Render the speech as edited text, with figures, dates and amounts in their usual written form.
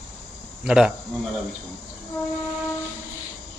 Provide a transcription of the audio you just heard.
ನಡ. ನಡ ಬಿಚ್ಕೊಂಡು.